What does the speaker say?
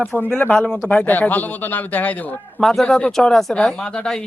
Phone দিলে ভালো মতো ভাই দেখাই দিবে। ভালো মতন আমি দেখাই দেবো। মাজাটা তো চড় আছে ভাই। মাজাটা।